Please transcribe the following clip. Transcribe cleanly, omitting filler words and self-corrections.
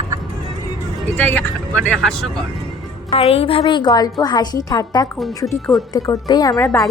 এটাই মানে হাস্যকর। আর এইভাবেই গল্প, হাসি, ঠাট্টা, খুনসুটি করতে করতেই আমরা বাড়ি।